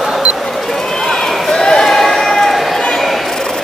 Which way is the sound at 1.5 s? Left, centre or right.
Left.